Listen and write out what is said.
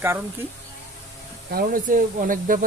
কারণ কি? কারণ হচ্ছে অনেক ব্যাপার।